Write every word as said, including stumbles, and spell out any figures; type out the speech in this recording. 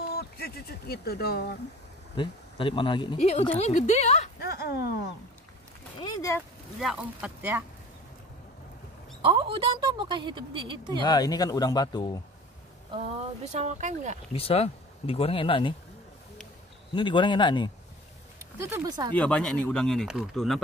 Cut, cut, cut gitu dong. Eh, tadi mana lagi nih? Ini Iya, udangnya satu. gede ya. Uh-uh. Ini dia, dia umpet ya. Oh, udang tuh bukan hidup di itu ya, udang. Enggak, ini kan udang batu. Oh, bisa makan nggak? Bisa digoreng enak nih. Ini digoreng enak nih. Itu tuh besar tuh, besar. Iya, banyak nih udangnya nih. Tuh, tuh nampak.